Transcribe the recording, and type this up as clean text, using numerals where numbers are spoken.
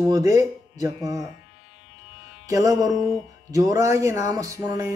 ಜಪ. ಕೆಲವರು ಜೋರಾಗಿ ನಾಮಸ್ಮರಣೆ.